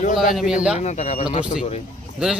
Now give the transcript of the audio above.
আমরা ধরছি। ধরে।